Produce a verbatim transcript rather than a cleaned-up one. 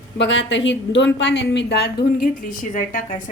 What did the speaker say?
बघा आता ही दोन पाण्याने मी डाळ धुवून घेतली शिजाय टाकायसाठी.